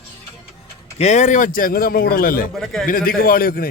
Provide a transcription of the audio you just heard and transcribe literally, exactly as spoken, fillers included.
കേറി വച്ച നിങ്ങൾ നമ്മളെ കൂടെ ഉള്ളല്ലേ? പിന്നെ ഇതിക്ക് വാളി വെക്കണേ.